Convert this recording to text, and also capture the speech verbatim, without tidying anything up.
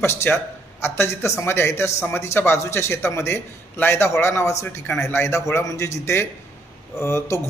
पश्चात आत्ता जिथं समाधी आहे त्या समाधीच्या बाजूच्या शेतामध्ये लायदा होळा नावाचं ठिकाण आहे. लायदा होळा म्हणजे जिथे तो.